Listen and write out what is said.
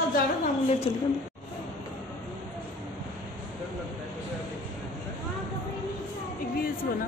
जाना सामान ले चल। एक रील्स बना।